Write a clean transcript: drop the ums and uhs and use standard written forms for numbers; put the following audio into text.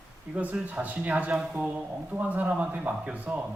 이것을 자신이 하지 않고 엉뚱한 사람한테 맡겨서.